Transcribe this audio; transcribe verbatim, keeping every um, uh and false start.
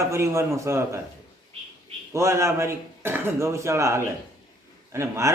પરિવારનો સહકાર છે તો જ આ મારી ગૌશાળા હાલે. અને મારા.